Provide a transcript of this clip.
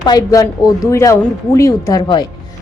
Pipe gun ও 2 round গুলি উদ্ধার হয়।